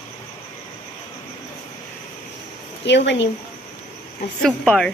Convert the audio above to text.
કેવું બન્યું? સુપર.